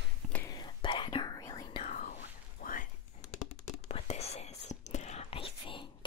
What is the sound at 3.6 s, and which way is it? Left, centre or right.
Whispering, left.